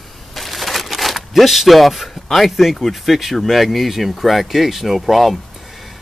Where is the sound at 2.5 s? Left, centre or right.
Centre.